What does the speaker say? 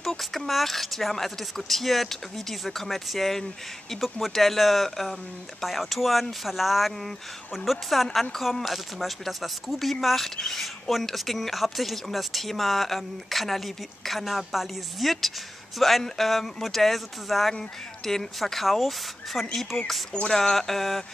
E-Books gemacht. Wir haben also diskutiert, wie diese kommerziellen E-Book-Modelle bei Autoren, Verlagen und Nutzern ankommen, also zum Beispiel das, was Skoobe macht. Und es ging hauptsächlich um das Thema kannibalisiert so ein Modell sozusagen den Verkauf von E-Books oder